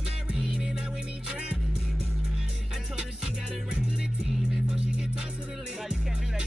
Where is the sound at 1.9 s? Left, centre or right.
Right.